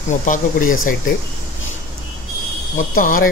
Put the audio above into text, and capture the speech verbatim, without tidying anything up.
நம்ம பார்க்கக்கூடிய சைட்டு. மொத்தம் ஆறே.